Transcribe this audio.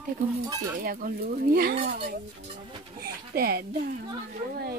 Thế có một tiệt ya con lúa nhá. Tẻ đà.